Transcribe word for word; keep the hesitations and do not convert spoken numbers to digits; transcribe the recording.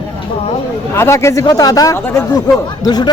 আধা কেজি কত? আধা দুশো। দুশো।